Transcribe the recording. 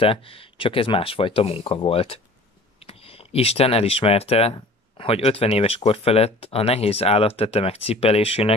Csak ez másfajta munka volt. Isten elismerte, hogy 50 éves kor felett a nehéz állattetemek cipelésének.